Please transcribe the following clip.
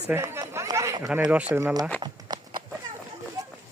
এখানে রসের মেলা।